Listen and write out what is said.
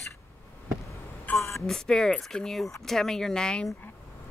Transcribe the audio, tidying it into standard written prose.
The spirits, can you tell me your name?